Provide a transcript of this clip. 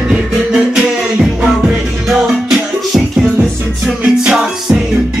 In the air, you already know. She can listen to me talk, sing.